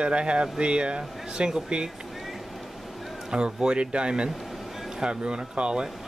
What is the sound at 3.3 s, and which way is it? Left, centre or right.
Speech, right.